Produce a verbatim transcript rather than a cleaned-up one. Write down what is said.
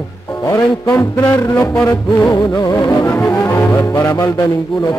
por encontrar lo oportuno, no es para mal de ninguno.